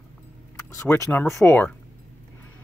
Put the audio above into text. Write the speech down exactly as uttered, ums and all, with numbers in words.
Switch number four.